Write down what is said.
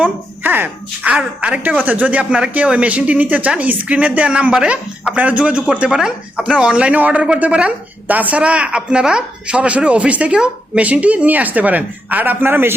হ্যাঁ, আর আরেকটা কথা, যদি আপনারা কেউ ওই মেশিনটি নিতে চান, স্ক্রিনের দেওয়া নাম্বারে আপনারা যোগাযোগ করতে পারেন, আপনারা অনলাইনে অর্ডার করতে পারেন। তাছাড়া আপনারা সরাসরি অফিস থেকেও মেশিনটি নিয়ে আসতে পারেন। আর আপনারা মেশিন